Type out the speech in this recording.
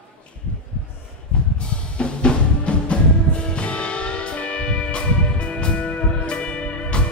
(no speech)